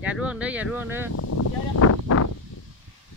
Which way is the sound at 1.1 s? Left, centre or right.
Left.